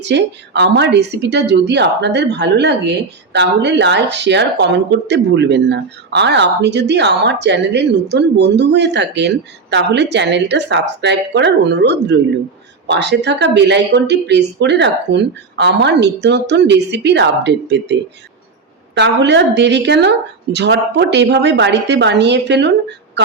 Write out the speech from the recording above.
আমার রেসিপিটা যদি আপনাদের ভালো লাগে তাহলে like, share, comment করতে ভুলবেন না। আর আপনি যদি আমার চ্যানেলে নতুন বন্ধু হয়ে থাকেন তাহলে চ্যানেলটা সাবস্ক্রাইব করার অনুরোধ রইল। পাশে থাকা বেল আইকনটি প্রেস করে রাখুন আমার নিত্য নতুন রেসিপির আপডেট পেতে। তাহলে আর দেরি কেন, ঝটপট এভাবে বাড়িতে বানিয়ে ফেলুন।